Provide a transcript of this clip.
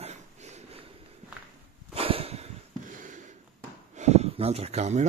Un'altra camera.